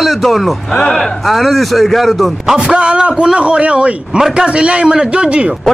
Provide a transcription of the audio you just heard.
Doonno aanadiisu ay gaari doonto. Afka Allah kuna qoryan hoy, markaas Ilaahay mana joojiyo.